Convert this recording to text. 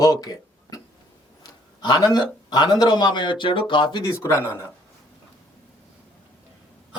Okay. Anandarao మామయ్య వచ్చాడు, coffee తీసుకురా నాన్న.